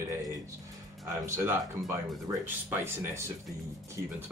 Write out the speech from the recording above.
It is. So that combined with the rich spiciness of the Cuban